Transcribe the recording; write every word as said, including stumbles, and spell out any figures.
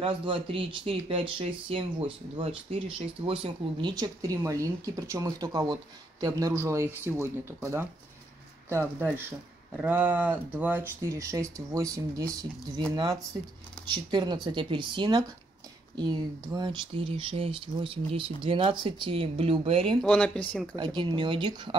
Раз, два, три, четыре, пять, шесть, семь, восемь. Два, четыре, шесть, восемь клубничек, три малинки. Причем их только вот, ты обнаружила их сегодня только, да? Так, дальше. Раз, два, четыре, шесть, восемь, десять, двенадцать, четырнадцать апельсинок. И два, четыре, шесть, восемь, десять, двенадцать блюберри. Вон апельсинка у тебя Один попала. медик.